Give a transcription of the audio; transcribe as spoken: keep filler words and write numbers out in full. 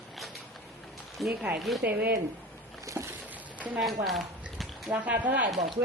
มีขายที่เซเว่น ใช่ไหมกว่า ราคาเท่าไหร่บอกเพื่อน